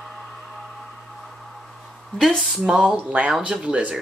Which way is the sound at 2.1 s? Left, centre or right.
Centre.